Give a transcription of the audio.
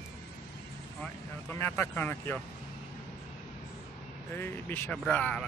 Olha, ela tá me atacando aqui, ó. Ei, bicha brava.